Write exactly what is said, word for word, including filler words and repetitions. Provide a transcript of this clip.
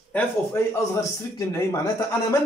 F of A أصغر strictly من A، معناتها أنا.